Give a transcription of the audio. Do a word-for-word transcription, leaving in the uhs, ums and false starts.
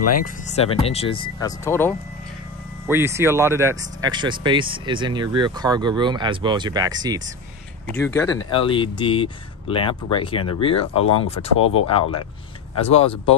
Length, seven inches as a total. Where you see a lot of that extra space is in your rear cargo room as well as your back seats. You do get an L E D lamp right here in the rear along with a twelve volt outlet, as well as both.